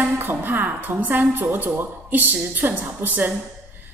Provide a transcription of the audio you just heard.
恐怕铜山灼灼，一时寸草不生。